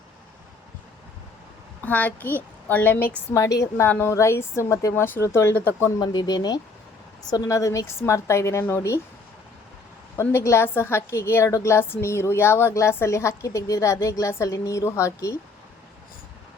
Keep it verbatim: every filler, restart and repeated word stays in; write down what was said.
ಹಾಕಿ ಒಳ್ಳೆ ಮಿಕ್ಸ್ ಮಾಡಿ ನಾನು ರೈಸ್ ಮತ್ತು ಮಶ್ರೂ ತೊಳೆದು ತಗೊಂಡು ಬಂದಿದ್ದೇನೆ. ಸೊ ನಾನು ಅದು ಮಿಕ್ಸ್ ಮಾಡ್ತಾ ಇದ್ದೇನೆ ನೋಡಿ. ಒಂದು ಗ್ಲಾಸ್ ಅಕ್ಕಿಗೆ ಎರಡು ಗ್ಲಾಸ್ ನೀರು, ಯಾವ ಗ್ಲಾಸಲ್ಲಿ ಅಕ್ಕಿ ತೆಗೆದಿದ್ರೆ ಅದೇ ಗ್ಲಾಸಲ್ಲಿ ನೀರು ಹಾಕಿ.